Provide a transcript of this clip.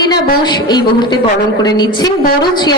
বোস এই মুহূর্তে বরণ করে নিচ্ছেন বড়।